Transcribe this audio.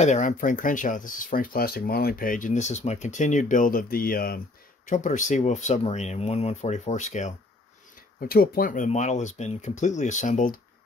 Hi there, I'm Frank Crenshaw. This is Frank's Plastic Modeling Page, and this is my continued build of the Trumpeter Seawolf submarine in 1/144 scale. I'm to a point where the model has been completely assembled.